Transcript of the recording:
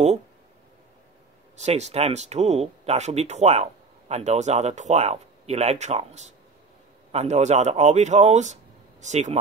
6 times 2, that should be 12. And those are the 12 electrons. And those are the orbitals, sigma.